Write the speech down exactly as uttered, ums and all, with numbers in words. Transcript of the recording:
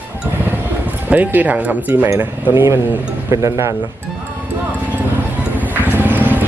อันนี้คือถังทำสีใหม่นะ ตรงนี้มันเป็นด้านๆเนาะ